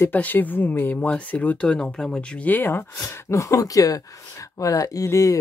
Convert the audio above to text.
C'est pas chez vous, mais moi, c'est l'automne en plein mois de juillet, hein. Donc, voilà, il est